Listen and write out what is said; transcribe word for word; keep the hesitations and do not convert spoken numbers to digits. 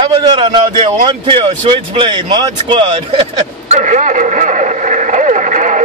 Have a good one out there. One pill, Switchblade, Mod Squad.